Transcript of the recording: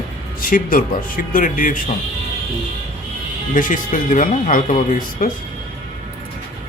শিবদর পার, শিবদরের direction. বেশি space দেবে না, হালকাভাবে স্পেস।